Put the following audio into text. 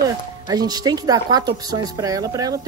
A gente tem que dar 4 opções pra ela ter.